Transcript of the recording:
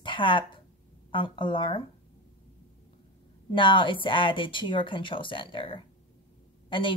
Tap on alarm. Now it's added to your control center. And